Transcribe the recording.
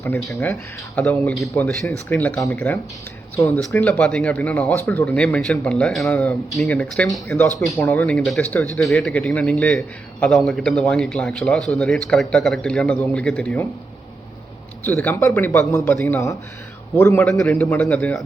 பண்ணியிருக்கேங்க. அதை உங்களுக்கு இப்போ அந்த ஸ்க்ரீனில் காமிக்கிறேன். ஸோ இந்த ஸ்க்ரீனில் பார்த்தீங்க அப்படின்னா நான் ஹாஸ்பிட்டலோட நேம் மென்ஷன் பண்ணல. ஏன்னா நீங்கள் நெக்ஸ்ட் டைம் எந்த ஹாஸ்பிட்டல் போனாலும் நீங்கள் இந்த டெஸ்ட்டை வச்சுட்டு ரேட்டு கேட்டிங்கன்னா நீங்களே அதை அவங்க கிட்டேருந்து வாங்கிக்கலாம் ஆக்சுவலாக. ஸோ இந்த ரேட்ஸ் கரெக்டாக கரெக்ட் இல்லையான்னு அது உங்களுக்கே தெரியும். ஸோ இதை கம்பேர் பண்ணி பார்க்கும்போது பார்த்தீங்கன்னா ஒரு மடங்கு ரெண்டு மடங்கு அது.